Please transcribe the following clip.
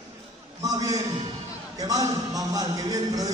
Más bien que mal, más mal que bien, pero.